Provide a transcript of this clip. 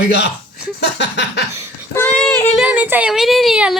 อีกเหรอ ไม่ไอ้เรื่องนี้ใจยังไม่ได้เรียนเลย